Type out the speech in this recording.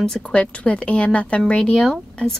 Comes equipped with AM/FM radio as